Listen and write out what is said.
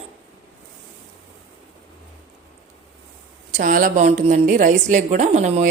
చాలా బాగుంటుందండి. రైస్ లేక కూడా మనము.